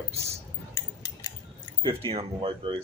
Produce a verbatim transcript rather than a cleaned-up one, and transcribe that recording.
Reps, fifteen on the leg raise.